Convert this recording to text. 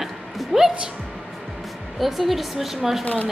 What? It looks like we just smushed a marshmallow in the